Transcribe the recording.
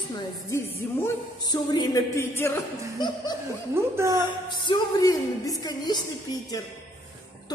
Здесь зимой все время Питер. Ну да. Все время бесконечный Питер.